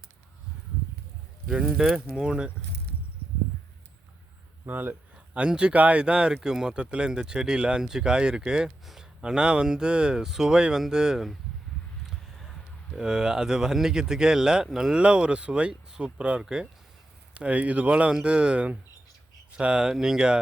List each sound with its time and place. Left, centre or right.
1.5 s speech: centre
4.6 s speech: right
5.1 s a sound: right
5.5 s speech: right
12.1 s a sound: centre
13.1 s speech: centre